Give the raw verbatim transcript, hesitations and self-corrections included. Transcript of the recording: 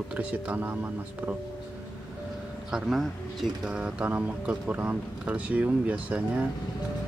Nutrisi tanaman Mas Bro. Karena jika tanaman kekurangan kalsium biasanya.